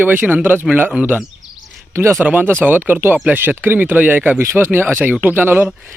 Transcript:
KYC नंतरच मिळणार अनुदान. तुमच्या सर्वांचं स्वागत करतो आपल्या शेतकरी मित्र या एका विश्वसनीय अशा यूट्यूब चॅनलवर.